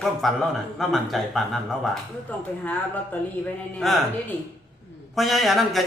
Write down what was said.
ความฝันเราน่ะเรามั่นใจปานนั้นเราว่า เราต้องไปหาลอตเตอรี่ไว้แน่ๆเด้นี่ พ่อใหญ่อันนั้นก็